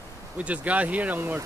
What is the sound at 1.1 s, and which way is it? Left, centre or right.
Speech, right.